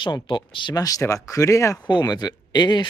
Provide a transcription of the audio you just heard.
ションとしましては、クレアホームズ A